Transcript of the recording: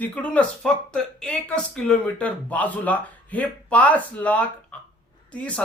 तिकडूनच फक्त 1च किलोमीटर बाजूला हे 5,30.